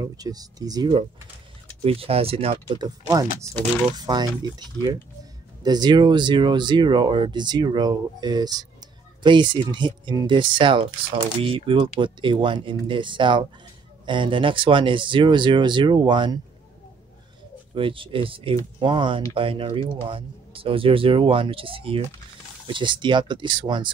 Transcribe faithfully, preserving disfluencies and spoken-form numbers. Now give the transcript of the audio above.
Which is the zero, which has an output of one. So we will find it here. The zero zero zero or the zero is placed in in this cell, so we, we will put a one in this cell. And the next one is zero zero zero one, which is a one, binary one. So zero zero one, which is here, which is the output is one.